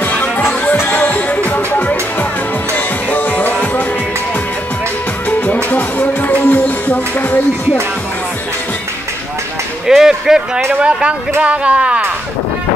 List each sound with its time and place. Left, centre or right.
0.0 s music: left
5.7 s music: left
9.8 s speech: centre